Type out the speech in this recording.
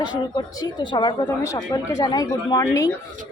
শুরু করছি। তো সবার প্রথমে সকলকে জানাই গুড মর্নিং।